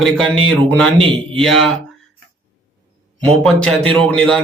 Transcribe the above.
नागरिकांनी, रुग्णांनी या मोफत छातीरोग निदान.